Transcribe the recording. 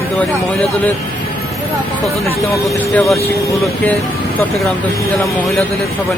জাতীয়তাবাদী মহিলা দলের 46তম প্রতিষ্ঠা বার্ষিকী উপলক্ষে চট্টগ্রাম দক্ষিণ জেলা মহিলা দলের সভা।